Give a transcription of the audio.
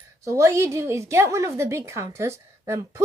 So what you do is get one of the big counters, then put